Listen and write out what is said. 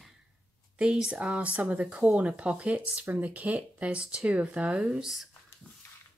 These are some of the corner pockets from the kit. There's two of those.